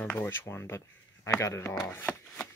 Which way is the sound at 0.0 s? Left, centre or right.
Left.